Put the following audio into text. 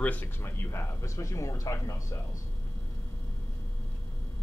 Characteristics might you have, especially when we're talking about cells?